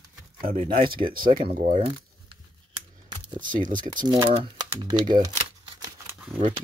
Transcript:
That'd be nice to get second McGwire. Let's see. Let's get some more big rookie.